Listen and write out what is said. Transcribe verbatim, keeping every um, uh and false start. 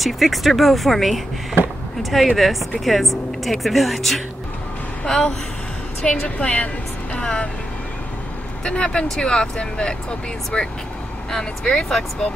She fixed her bow for me. I tell you this because it takes a village. Well, change of plans. Um, didn't happen too often, but Colby's work, um, it's very flexible.